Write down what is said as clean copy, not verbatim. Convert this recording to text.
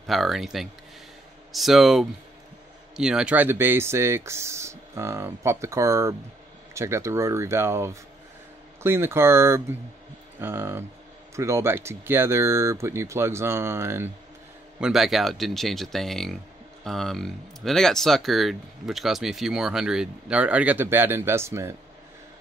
Power or anything. So, you know, I tried the basics, popped the carb, checked out the rotary valve, cleaned the carb, put it all back together, put new plugs on, went back out, didn't change a thing. Then I got suckered, which cost me a few more hundred. I already got the bad investment.